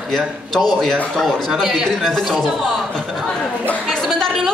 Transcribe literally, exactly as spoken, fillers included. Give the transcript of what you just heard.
Ya, cowok ya, cowok. Di sana Fitri Iya, iya. ternyata cowok. Cowok. Eh, sebentar dulu.